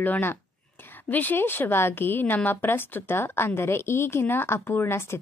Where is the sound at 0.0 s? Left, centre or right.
Left.